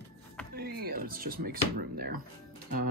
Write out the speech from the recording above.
Yeah, let's just make some room there.